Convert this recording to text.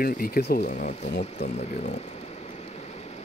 いけそうだなと思ったんだけど。